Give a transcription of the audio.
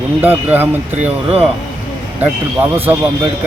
ಗುಂಡಾ ಗೃಹ ಮಂತ್ರಿಯವರು ಡಾಕ್ಟರ್ ಬಾಬಾ ಸಾಹೇಬ್ ಅಂಬೇಡ್ಕರ್.